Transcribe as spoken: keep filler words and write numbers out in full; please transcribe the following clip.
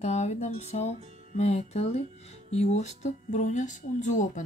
Dāvidam savu mēteli, jostu, bruņas un zobenu.